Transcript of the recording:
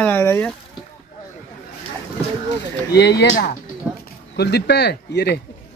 ये रहा कुलदीप पे, ये रे।